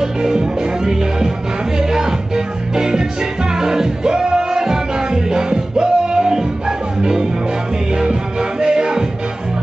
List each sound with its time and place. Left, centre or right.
0.0 s music: centre